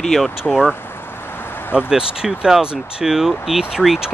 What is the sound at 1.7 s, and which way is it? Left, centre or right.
Speech, centre.